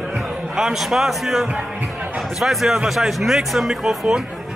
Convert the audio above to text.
Haben Spaß hier. Ich weiß, ihr hört wahrscheinlich nichts im Mikrofon.